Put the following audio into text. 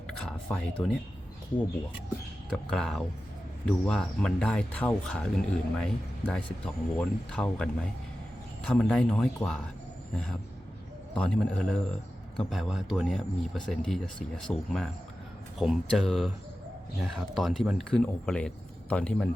ขาไฟตัวเนี้ยขั้วบวกกับ ground ดูว่ามันได้เท่าขาอื่นๆไหม ได้ 12 โวลต์เท่ากันไหม ถ้ามันได้น้อยกว่านะครับ ตอนที่มัน error ก็แปลว่าตัวนี้มีเปอร์เซ็นต์ที่จะเสียสูงมาก ผมเจอนะครับ ตอนที่มันขึ้น operate ตอนที่มัน